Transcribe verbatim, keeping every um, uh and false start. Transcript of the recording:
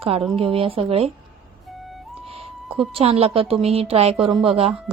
काढून घेऊया सगळे. खूप छान लागतात, तुम्हीही ट्राय करून बघा.